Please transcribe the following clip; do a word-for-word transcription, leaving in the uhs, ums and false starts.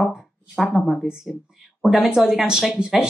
Ich warte noch mal ein bisschen. Und damit soll sie ganz schrecklich recht